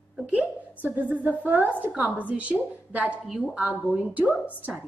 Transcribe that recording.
Okay, so this is the first composition that you are going to study.